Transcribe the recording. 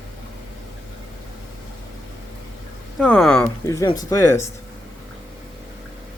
A, już wiem, co to jest.